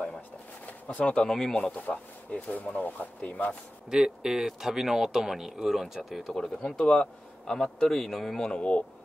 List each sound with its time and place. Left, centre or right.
0.7 s speech: left; by 1.7 s centre
1.8 s speech: left
3.9 s speech: centre
6.3 s a man's voice: centre
8.5 s speech: left